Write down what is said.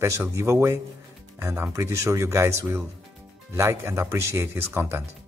Special giveaway, and I'm pretty sure you guys will like and appreciate his content.